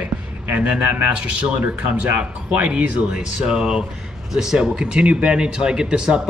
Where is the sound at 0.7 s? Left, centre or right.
Right.